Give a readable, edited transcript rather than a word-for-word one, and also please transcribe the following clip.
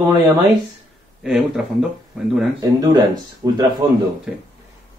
¿Cómo lo llamáis? Ultrafondo, endurance. Endurance, ultrafondo. Sí.